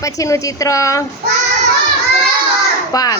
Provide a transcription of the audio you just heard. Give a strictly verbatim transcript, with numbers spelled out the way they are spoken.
પછીનું ચિત્ર પગ.